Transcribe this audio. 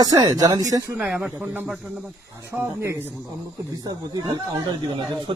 আছে জানা দিছে? কিছু নাই, আমার phone number tone number সব নিয়ে গেছে। আমরা তো বিচারপতি কাউন্টার দিব না।